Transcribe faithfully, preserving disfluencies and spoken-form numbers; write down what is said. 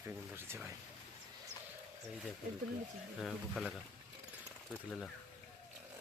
বেগুন ধরেছে ভাই, এই দেখো। হ্যাঁ, পোকা লাগা, তুলে তুলে নাও।